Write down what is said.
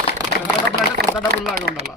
సొంత డబ్బులు అంటే సొంత డబ్బులు లాగా ఉండాలి.